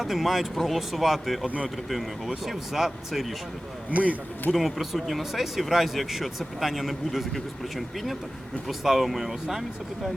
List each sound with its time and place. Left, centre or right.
0.0 s speech: centre
1.5 s speech: right
1.9 s speech: centre
3.9 s speech: right
4.5 s speech: centre